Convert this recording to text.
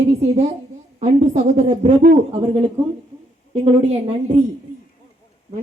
உதவி செய்த அன்பு சகோதரர் பிரபு அவர்களுக்கும் எங்களுடைய நன்றி.